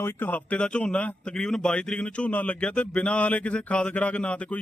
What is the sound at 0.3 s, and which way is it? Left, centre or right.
Speech, left.